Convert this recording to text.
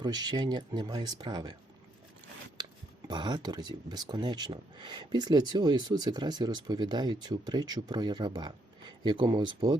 Прощення немає справи. Багато разів, безконечно. Після цього Ісус якраз і розповідає цю притчу про раба, якому господар